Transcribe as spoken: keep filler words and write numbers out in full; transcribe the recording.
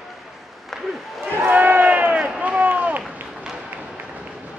Hey, come on!